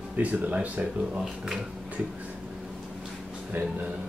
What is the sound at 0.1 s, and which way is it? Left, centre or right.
Speech, right.